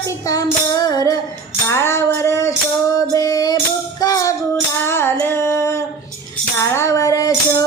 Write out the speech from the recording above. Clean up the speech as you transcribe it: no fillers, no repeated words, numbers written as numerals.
पितांबर, बाळावर शोभे बुक्का गुलाल, बाळावर.